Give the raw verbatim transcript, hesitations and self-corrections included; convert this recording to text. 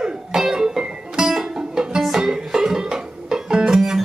(no speech)